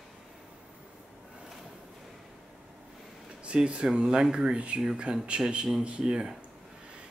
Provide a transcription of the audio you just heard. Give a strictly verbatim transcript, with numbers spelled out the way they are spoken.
System language you can change in here.